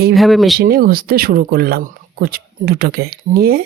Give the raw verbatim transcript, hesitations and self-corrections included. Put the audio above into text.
এইভাবে মেশিনে ঘষতে শুরু করলাম কুচ দুটোকে নিয়ে।